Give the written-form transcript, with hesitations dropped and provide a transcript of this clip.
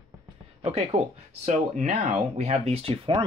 Okay, cool. So now we have these two formulas.